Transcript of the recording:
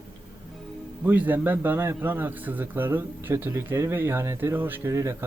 Bu yüzden ben bana yapılan haksızlıkları, kötülükleri ve ihanetleri hoşgörüyle